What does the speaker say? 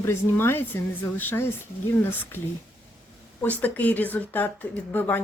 Знімається, не залишає слідів на склі. Ось такий результат відбивання.